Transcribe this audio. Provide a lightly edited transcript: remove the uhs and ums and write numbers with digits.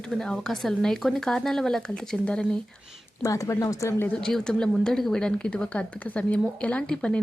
అవకాశాలు ఉన్నాయి. కొన్ని కారణాల వల్ల కలత చెందారని బాధపడిన అవసరం లేదు. జీవితంలో ముందడుగు వేయడానికి ఇది ఒక అద్భుత సమయము. ఎలాంటి పని.